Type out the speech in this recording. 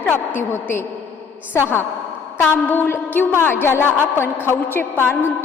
प्राप्ती होते. 6. तांबूल किंवा ज्याला आपण खाऊचे पान म्हणतो.